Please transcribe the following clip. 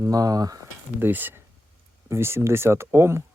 На десь 80 Ом.